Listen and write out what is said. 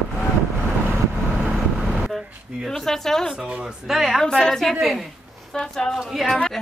Sağ olasın. Dayı, em belediye têne.